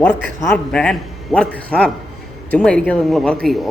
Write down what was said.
Work hard man, work hard. ചുമ്മാ ഇരിക്കാതെ നിങ്ങൾ work ചെയ്യുക.